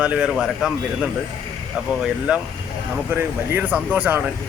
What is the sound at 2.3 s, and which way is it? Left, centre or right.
Speech, centre.